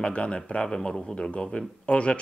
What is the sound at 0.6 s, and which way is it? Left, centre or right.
Speech, centre.